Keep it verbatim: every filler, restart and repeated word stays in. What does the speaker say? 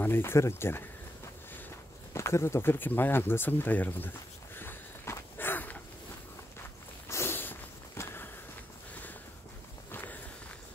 많이 걸었겠네. 걸어도 그렇게 많이 안 걷습니다, 여러분들.